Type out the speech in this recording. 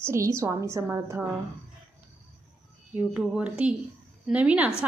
श्री स्वामी समर्थ. यूट्यूबवरती नवीन असाल.